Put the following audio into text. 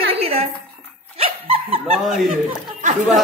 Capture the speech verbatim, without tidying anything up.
ल।